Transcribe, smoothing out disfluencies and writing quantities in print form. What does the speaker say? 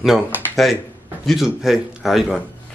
No. Hey, YouTube. Hey, how you doing?